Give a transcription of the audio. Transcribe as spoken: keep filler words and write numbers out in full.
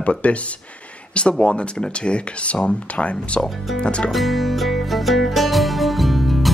But this is the one that's gonna take some time, so let's go.